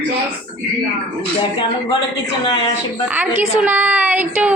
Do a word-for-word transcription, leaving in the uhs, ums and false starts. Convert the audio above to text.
দেখ, আমার ঘরে কিছু নাই, আশীর্বাদ। আর কিছু না, একটু।